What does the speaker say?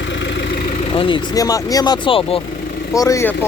No nic, nie ma co, bo poryję po.